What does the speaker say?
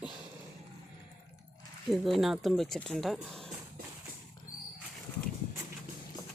ഇതിനകത്തും വെച്ചിട്ടുണ്ട്.